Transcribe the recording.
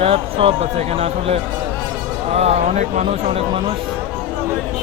সব আছে এখানে। আসলে অনেক মানুষ, অনেক মানুষ।